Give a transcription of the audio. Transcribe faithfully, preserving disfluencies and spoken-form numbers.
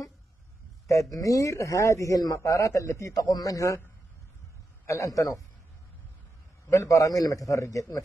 تدمير هذه المطارات التي تقوم منها الأنتونوف بالبراميل المتفرجة.